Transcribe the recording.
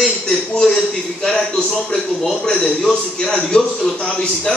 Pudo identificar a estos hombres como hombres de Dios y que era Dios que lo estaba visitando.